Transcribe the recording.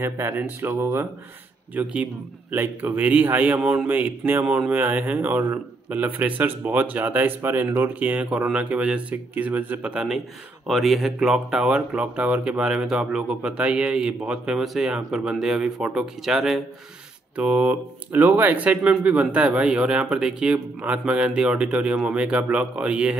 है पेरेंट्स लोगों का, जो कि like very high amount में, इतने अमाउंट में आए हैं। और मतलब फ्रेशर्स बहुत ज़्यादा इस बार एनरोल किए हैं कोरोना की वजह से, किस वजह से पता नहीं। और ये है clock tower. Clock tower के बारे में तो आप लोगों को पता ही है, ये बहुत फेमस है। यहाँ पर बंदे अभी फ़ोटो खिंचा रहे हैं, तो लोगों का एक्साइटमेंट भी बनता है भाई। और यहाँ पर देखिए Mahatma Gandhi auditorium, Omega block, और ये है।